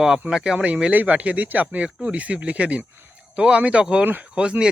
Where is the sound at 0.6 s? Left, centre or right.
Right.